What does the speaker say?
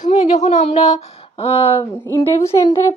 যখন আমরা ইন্টারভিউ সেন্টারে।